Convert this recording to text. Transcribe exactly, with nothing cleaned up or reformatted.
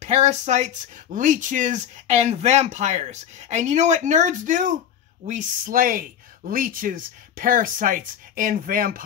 Parasites, leeches, and vampires. And you know what nerds do? We slay leeches, parasites, and vampires.